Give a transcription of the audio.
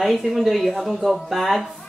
Even though you haven't got bags.